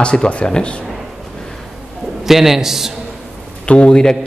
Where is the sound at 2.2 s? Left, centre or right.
Centre.